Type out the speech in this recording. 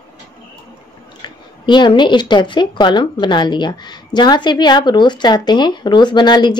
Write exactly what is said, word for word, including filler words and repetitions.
ये हमने इस टाइप से कॉलम बना लिया। जहाँ से भी आप रोज चाहते हैं रोज बना लीजिए।